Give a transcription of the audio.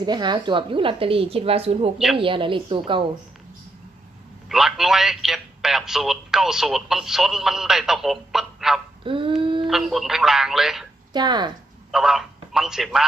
สิไปหาจอบอยู่ลอตเตอรี่ คิดว่า 06 ยังเหลือล่ะ เลขตัวเก่า หลักหน่วยเจ็ดแปดสูตร เก้าสูตร มันซน มันได้แต่หกเบิดครับ ทั้งบนทั้งล่างเลย จ้า แต่ว่ามันสิมา